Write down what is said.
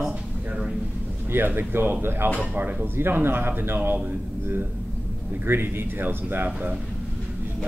Scattering. Yeah, the gold, the alpha particles. You don't have to know all the gritty details of that, though.